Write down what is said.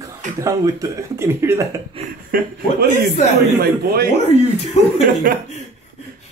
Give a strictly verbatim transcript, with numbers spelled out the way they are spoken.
Calm down with the. I can hear that. What are you What is that? doing, my boy? What are you doing?